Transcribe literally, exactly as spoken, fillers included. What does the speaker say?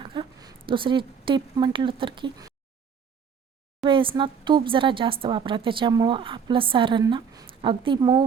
टाका. दुसरी टीप म्हटलं तर की वेळेस ना तूप जरा जास्त वापरा, त्याच्यामुळं आपलं सारण ना अगदी मऊ.